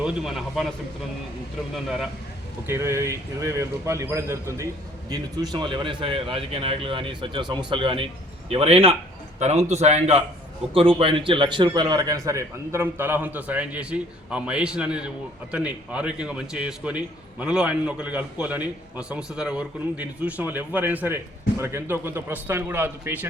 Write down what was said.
రోజు మన హబానా మిత్రబృందం ద్వారా ఒక 20,000 రూపాయలు ఇవ్వడం జరుగుతుంది. దీన్ని చూసిన వాళ్ళు ఎవరైనా సరే, రాజకీయ నాయకులు కానీ, స్వచ్ఛంద సంస్థలు కానీ, ఎవరైనా తన వంతు సాయంగా 1 రూపాయి నుంచి 1,00,000 రూపాయల వరకైనా సరే అందరం తలావంతు సాయం చేసి ఆ మహేష్ అనేది అతన్ని ఆరోగ్యంగా మంచిగా చేసుకొని మనలో ఆయనను ఒకరు కలుపుకోవాలని మా సంస్థ ద్వారా కోరుకున్నాం. దీన్ని చూసిన వాళ్ళు ఎవరైనా సరే మనకు ఎంతో కొంత ప్రస్తుతానికి కూడా పేషెంట్.